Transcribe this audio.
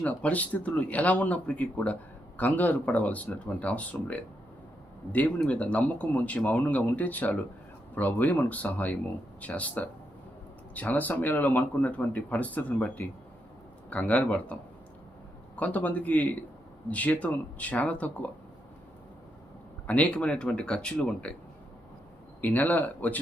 పరిస్థితులు ఎలా ఉన్నప్పటికీ కూడా కంగారు పడవలసినటువంటి అవసరం లేదు. దేవుని మీద నమ్మకం ఉంచి మౌనంగా ఉంటే చాలు, ప్రభువే మనకు సహాయము చేస్తాడు. చాలా సమయాలలో మనకున్నటువంటి పరిస్థితులను బట్టి కంగారు పడతాం. కొంతమందికి జీతం చాలా తక్కువ, అనేకమైనటువంటి ఖర్చులు ఉంటాయి. ఈ నెల వచ్చిన.